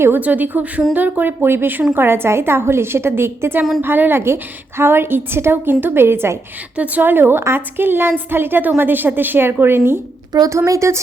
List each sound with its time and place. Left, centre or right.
0.2 s a woman's voice: right
6.7 s a woman's voice: centre
10.5 s a woman's voice: right